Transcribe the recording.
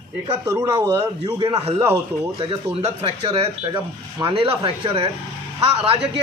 एका तरुणावर जीवघेणा हल्ला होतो, त्याच्या तोंडात फ्रॅक्चर आहेत, त्याच्या मानेला फ्रॅक्चर आहेत. हा राजकीय.